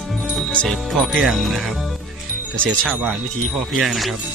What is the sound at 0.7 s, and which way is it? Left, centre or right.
Speech, centre.